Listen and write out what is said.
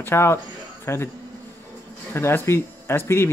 Watch out. Trying to SPD.